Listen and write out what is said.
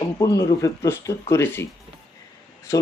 সম্পূর্ণরূপে প্রস্তুত করেছি।